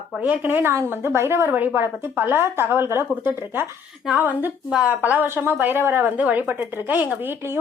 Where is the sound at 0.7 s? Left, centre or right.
Right.